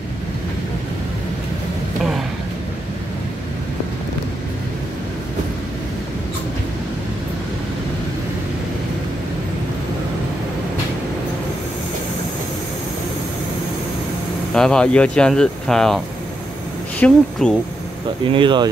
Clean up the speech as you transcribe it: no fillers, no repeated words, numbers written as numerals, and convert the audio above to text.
来跑1273次开往新竹的营运。